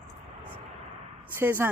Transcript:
세상.